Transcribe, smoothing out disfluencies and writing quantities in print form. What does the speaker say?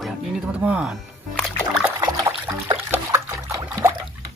Yang ini teman-teman.